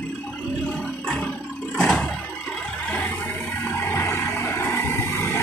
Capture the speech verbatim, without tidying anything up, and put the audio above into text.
(no speech)